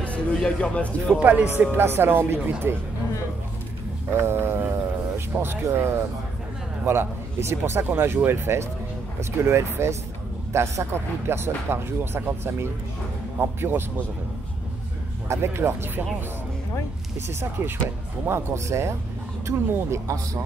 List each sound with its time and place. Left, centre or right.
0.0 s music: centre
0.6 s speech: centre
1.2 s speech: right
1.6 s a man's voice: right
4.1 s a man's voice: right
15.2 s a man's voice: right
17.3 s a man's voice: right